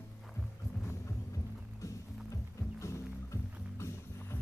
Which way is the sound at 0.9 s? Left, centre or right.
Left.